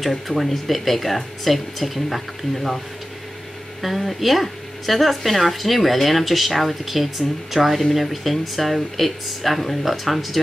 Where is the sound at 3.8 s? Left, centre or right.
Centre.